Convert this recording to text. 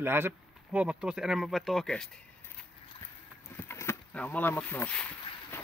Kyllähän se huomattavasti enemmän vetoa kesti. Nämä on molemmat nostot.